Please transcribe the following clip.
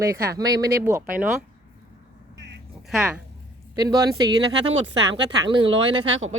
เลยค่ะ ไม่ได้บวกไปเนาะ ค่ะ เป็นบอลสีนะคะ ทั้งหมด3กระถาง100นะคะ ของป้า